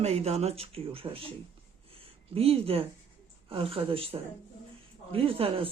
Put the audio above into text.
Meydana çıkıyor her şey. Bir de arkadaşlarım, bir tane.